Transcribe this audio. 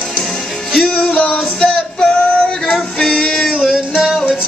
You lost that burger feeling, now it's